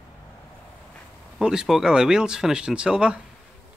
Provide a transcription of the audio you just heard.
Multi-spoke alloy wheels finished in silver.